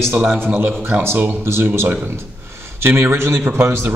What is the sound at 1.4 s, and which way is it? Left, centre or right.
A man's voice, right.